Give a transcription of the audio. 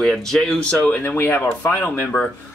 We have Jey Uso, and then we have our final member